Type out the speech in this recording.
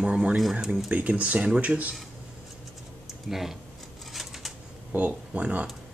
Tomorrow morning we're having bacon sandwiches? No. Well, why not?